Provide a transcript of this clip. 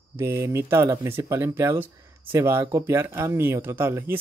De mi tabla principal empleados se va a copiar a mi otra tabla. Y